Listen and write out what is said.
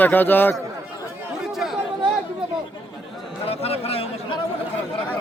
দেখা যাক।